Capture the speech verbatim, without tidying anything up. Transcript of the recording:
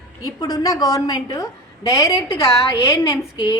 ఇప్పుడున్న గవర్నమెంట్ డైరెక్ట్గా ఏఎన్ఎంస్కి.